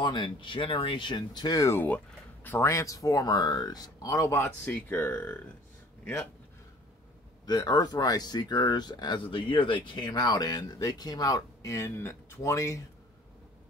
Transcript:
And Generation 2 Transformers Autobot Seekers. Yep. The Earthrise Seekers, as of the year they came out in, they came out in